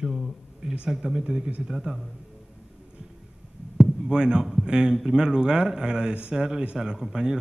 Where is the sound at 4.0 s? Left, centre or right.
Right.